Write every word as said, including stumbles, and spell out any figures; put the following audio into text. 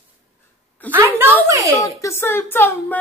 I know it. The same time, man.